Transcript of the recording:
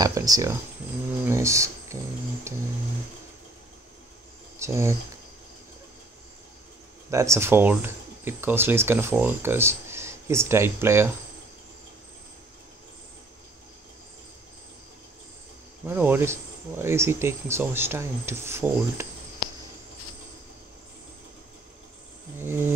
Happens here? Check. That's a fold. Because he's gonna fold because he's a tight player. I don't know why is he taking so much time to fold?